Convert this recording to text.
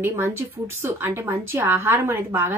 మంచి ఫుడ్స్ అంటే మంచి ఆహారం అనేది బాగా.